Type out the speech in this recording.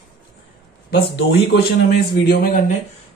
बस दो ही क्वेश्चन हमें इस वीडियो में करने।